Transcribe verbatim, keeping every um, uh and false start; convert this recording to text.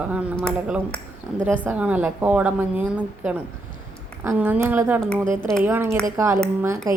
കാണുന്ന മലകളും എന്ത് രസമാണ് കാണാനല്ലേ, കോടമഞ്ഞ് നിൽക്കുകയാണ്. അങ്ങനെ ഞങ്ങൾ നടന്നു. ഇത് എത്രയോ ആണെങ്കിൽ ഇത് കാലുമ്മ കൈ.